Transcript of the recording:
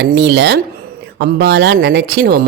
தண்ணியில் அம்பாலாக நினச்சி நம்ம.